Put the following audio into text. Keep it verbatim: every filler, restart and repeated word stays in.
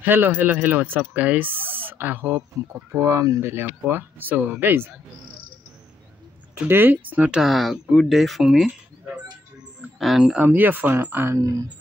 Hello, hello, hello, what's up guys? I hope mko poa, mnaendelea poa. So guys, today it's not a good day for me and I'm here for an.